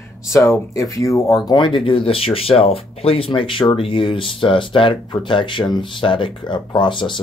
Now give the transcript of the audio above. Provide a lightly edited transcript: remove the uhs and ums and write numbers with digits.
So if you are going to do this yourself, please make sure to use static protection, static processes.